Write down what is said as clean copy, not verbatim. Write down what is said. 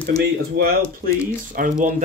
For me as well, please. I'm one.